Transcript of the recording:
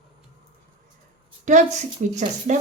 To execute.